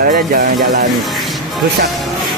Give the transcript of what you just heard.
Jalan-jalan rusak.